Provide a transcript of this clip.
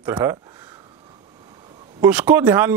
है, उसको ध्यान।